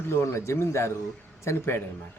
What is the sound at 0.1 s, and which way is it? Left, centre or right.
A man's voice, left.